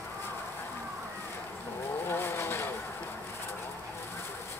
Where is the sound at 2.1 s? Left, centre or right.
Left.